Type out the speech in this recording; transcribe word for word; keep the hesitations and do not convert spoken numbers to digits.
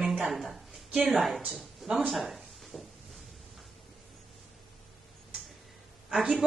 Me encanta. ¿Quién lo ha hecho? Vamos a ver. Aquí.